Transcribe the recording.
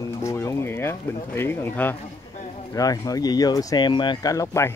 Bùi Hữu Nghĩa, Bình Thủy, Cần Thơ. Rồi mời quý vị vô xem cá lóc bay.